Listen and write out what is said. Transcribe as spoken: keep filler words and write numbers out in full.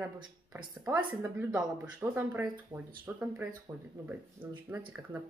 Бы просыпалась и наблюдала бы, что там происходит, что там происходит. Ну, знаете, как на